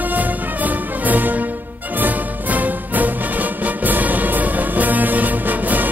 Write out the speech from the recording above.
(no speech)